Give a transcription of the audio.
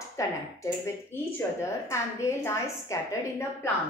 connected with each other and they lie scattered in the plant.